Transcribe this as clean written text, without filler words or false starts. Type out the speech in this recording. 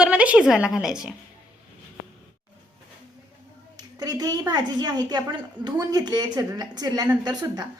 कुकरमध्ये शिजवायला घालायचे. तर इथे ही भाजी जी आहे ती आपण धुवून घेतली आहे चिरल्यानंतर सुद्धा.